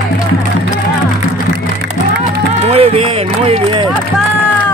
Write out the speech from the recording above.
Muy bien, muy bien.